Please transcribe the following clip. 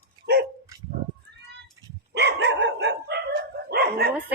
โอ้